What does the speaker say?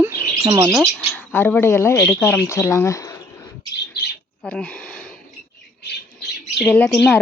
நம்ம வந்து அறுவடையெல்லாம் எடுக்க ஆரம்பிச்சிடலாங்க. பாருங்கள், இது எல்லாத்தையுமே.